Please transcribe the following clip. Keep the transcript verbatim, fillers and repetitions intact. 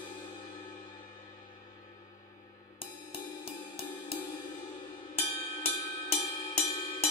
(no speech)